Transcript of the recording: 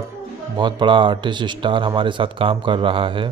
बहुत बड़ा artist star हमारे साथ काम कर रहा है।